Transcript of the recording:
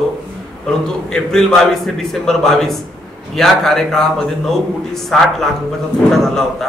परंतु एप्रिल 22 ते डिसेंबर 22 या कार्यकाळामध्ये 9 कोटी 60 लाख रुपयाचा तोटा झाला होता.